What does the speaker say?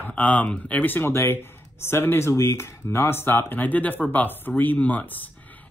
Every single day, 7 days a week, nonstop. And I did that for about 3 months.